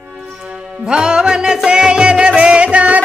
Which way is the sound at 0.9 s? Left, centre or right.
Centre.